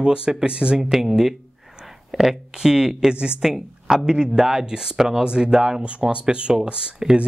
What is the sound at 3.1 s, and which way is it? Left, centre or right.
Speech, right.